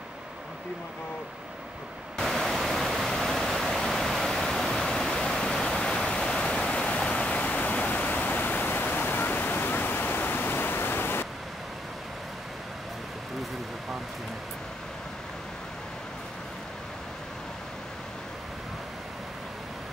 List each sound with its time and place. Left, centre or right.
2.1 s pink noise: centre; by 11.2 s left